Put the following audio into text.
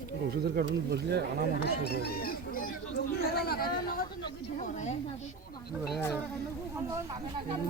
ওষুধের কার্টুন বসলে আনা মানুষ শেষ হয়ে যাবে। হ্যাঁ।